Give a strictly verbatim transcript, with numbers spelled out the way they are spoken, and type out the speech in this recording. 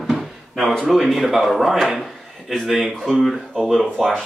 Now what's really neat about Orion is they include a little flashlight.